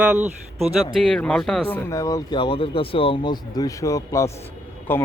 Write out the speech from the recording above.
প্রজাতির মালটা আছে? নেভাল কি আমাদের কাছে অলমোস্ট 200 প্লাস। কমলা।